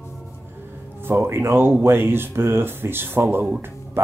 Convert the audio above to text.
For in all ways birth is followed.